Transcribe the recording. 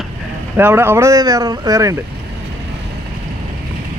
അവിടെ വേറെ ഉണ്ട്.